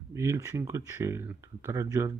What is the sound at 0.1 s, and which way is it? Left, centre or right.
Speech, centre.